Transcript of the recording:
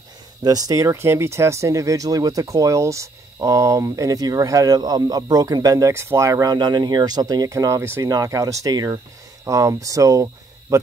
The stator can be tested individually with the coils. And if you've ever had a broken Bendex fly around down in here or something, it can obviously knock out a stator. But